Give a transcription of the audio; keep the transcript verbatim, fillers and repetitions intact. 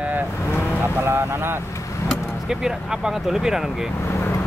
Apalah nanas. Nanas. Ki pira apa ngedole piranan ki?